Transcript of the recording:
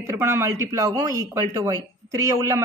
திருப்பினா multiple ஆகும், equal to Y. த்ரீயை உள்ள.